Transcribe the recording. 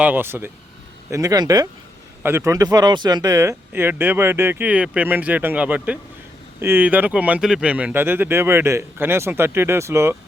బాగా వస్తుంది. ఎందుకంటే అది 24 అవర్స్ అంటే ఏ డే బై డేకి పేమెంట్ చేయటం కాబట్టి, ఇదనుకో మంత్లీ పేమెంట్, అదైతే day by day కనీసం 30 డేస్లో.